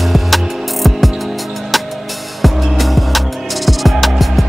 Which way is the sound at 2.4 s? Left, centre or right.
Centre.